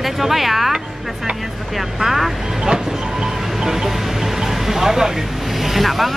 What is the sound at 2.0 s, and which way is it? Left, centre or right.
Speech, centre.